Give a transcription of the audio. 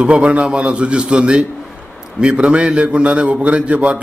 శుభ పరిణామాలను సూచిస్తుంది. మీ ప్రమేయం లేకుండానే ఉపకరించే బాటలో.